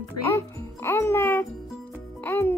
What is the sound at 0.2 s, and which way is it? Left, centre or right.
Music, centre.